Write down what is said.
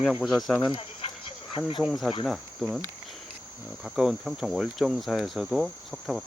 동양보살상은 한송사지나 또는 가까운 평창 월정사에서도 석탑